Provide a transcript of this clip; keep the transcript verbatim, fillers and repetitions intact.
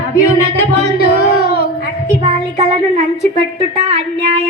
అభ్యున్నత పొందు. అట్టి బాలికలను నంచిపెట్టుట అన్యాయం.